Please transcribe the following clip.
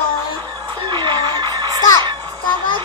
Stop. Stop.